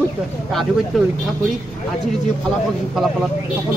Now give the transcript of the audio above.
আধিপত্য ৰক্ষা কৰি আজিৰ যি ফলাফল, সেই ফলাফলত সকলো।